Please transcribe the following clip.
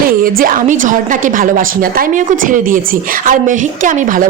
যে আমি ঝর্ণাকে ভালোবাসি না, তাই আমি ওকে ছেড়ে দিয়েছি, আর মেহেককে আমি ভালো।